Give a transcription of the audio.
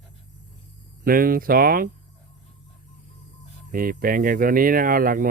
1 2นี่แปลงจากตัวนี้นะเอาหลักหน่วย